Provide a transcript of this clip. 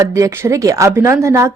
ಅಧ್ಯಕ್ಷರಿಗೆ ಅಭಿನಂದನಾ.